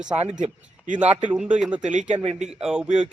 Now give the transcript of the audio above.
സാന്നിധ്യം ഈ നാട്ടിലുണ്ട് എന്ന് തെളിയിക്കാൻ വേണ്ടി ഉപയോഗിക്കുന്ന.